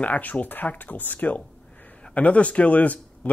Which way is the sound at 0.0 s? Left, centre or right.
Left.